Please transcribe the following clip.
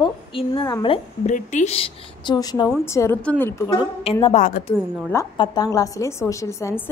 അപ്പോൾ ഇന്ന് നമ്മൾ ബ്രിട്ടീഷ് ചൂഷണവും ചെറുത്തുനിൽപ്പുകളും എന്ന ഭാഗത്തു നിന്നുള്ള 10ാം ക്ലാസ്സിലെ സോഷ്യൽ സയൻസ്.